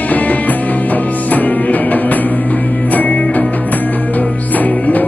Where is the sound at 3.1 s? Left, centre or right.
Left.